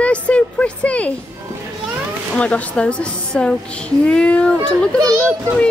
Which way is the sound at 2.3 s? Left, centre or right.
Centre.